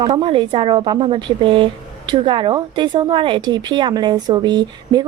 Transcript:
ကောင်မလေးကြတော့ဘာမှမဖြစ်ပဲထူကတော့တေဆုံးသွားတဲ့အထိဖြစ်ရမလဲဆိုပြီးမေ